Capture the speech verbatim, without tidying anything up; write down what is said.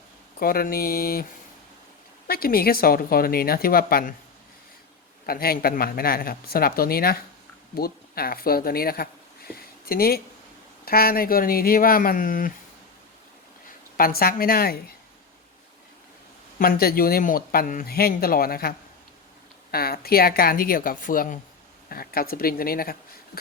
กรณี น่าจะมีแค่สองกรณีนะที่ว่าปั่น ปั่นแห้งปั่นหมาดไม่ได้นะครับสำหรับตัวนี้นะ บูทอ่าเฟืองตัวนี้นะครับ ทีนี้ ถ้าในกรณีที่ว่ามัน ปั่นซักไม่ได้ มันจะอยู่ในโหมดปั่นแห้งตลอดนะครับ อ่าที่อาการที่เกี่ยวกับเฟืองอ่ากับสปริงตัวนี้นะครับ